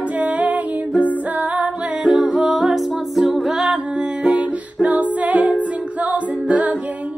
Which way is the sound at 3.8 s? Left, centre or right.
Right.